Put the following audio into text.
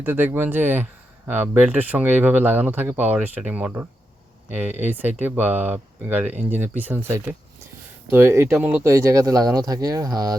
দেখবেন যে বেল্টের সঙ্গে এইভাবে লাগানো থাকে পাওয়ার স্টার্টিং মোটর এই সাইডে বা গাড়ির ইঞ্জিনের পিছন সাইডে। তো এটা মূলত এই জায়গাতে লাগানো থাকে।